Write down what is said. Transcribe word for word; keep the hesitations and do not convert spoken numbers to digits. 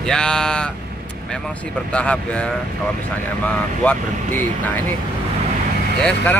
Ya memang sih bertahap ya, kalau misalnya emang kuat berhenti. Nah ini ya sekarang.